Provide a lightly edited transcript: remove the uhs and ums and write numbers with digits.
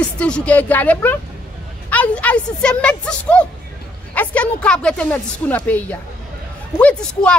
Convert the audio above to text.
Toujou ke egal e blan. Aristide se mèt diskou. Èske nou ka ap rete nan diskou nan peyi a? Wi, diskou a.